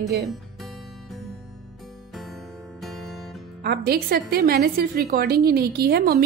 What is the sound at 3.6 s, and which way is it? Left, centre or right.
Speech, right.